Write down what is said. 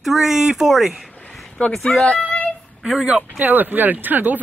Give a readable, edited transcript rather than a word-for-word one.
340. Y'all can see that? Here we go. Yeah, look, we got a ton of goldfish.